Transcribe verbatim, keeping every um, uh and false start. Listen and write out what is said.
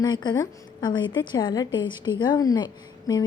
ఉన్నాయి కదా, అవైతే చాలా టేస్టీగా ఉన్నాయి. మేము.